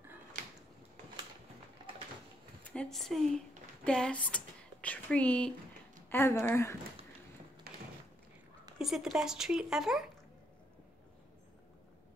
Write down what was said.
Let's see. Best treat ever. Is it the best treat ever?